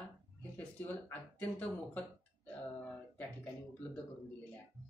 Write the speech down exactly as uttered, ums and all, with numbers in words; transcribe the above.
हे festival अत्यंत मोफत त्या ठिकाणी उपलब्ध करून दिलेले आहे.